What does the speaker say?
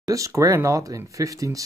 The square knot in 15